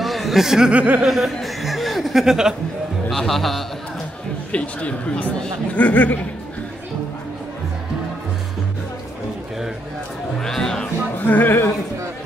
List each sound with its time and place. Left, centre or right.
0.0 s speech: centre; by 1.0 s right
1.0 s chuckle: centre
3.1 s speech: centre
4.5 s speech: centre
10.4 s music: centre
11.1 s a man's voice: left